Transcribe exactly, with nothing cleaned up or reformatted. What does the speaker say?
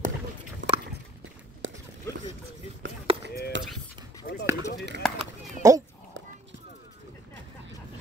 Yeah. Oh!